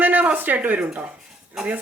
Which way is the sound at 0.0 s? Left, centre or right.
Right.